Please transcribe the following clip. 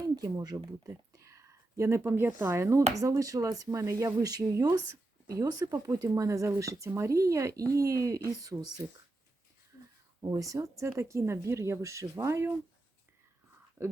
Може бути. Я не пам'ятаю. Ну, залишилась в мене, я вишью Йосипа, потім в мене залишиться Марія і Ісусик. Ось, це такий набір я вишиваю.